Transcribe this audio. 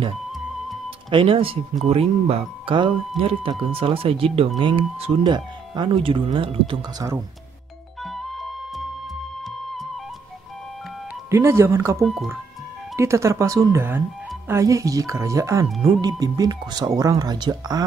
Ayeuna sim kuring bakal nyaritakeun salah sahiji dongeng Sunda anu judulna Lutung Kasarung. Dina zaman kapungkur, di Tatar Pasundan aya hiji kerajaan nu dipimpin ku saurang raja.